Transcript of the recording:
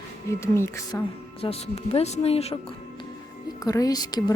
Від Мікса засоби без знижок. І корейський бренд.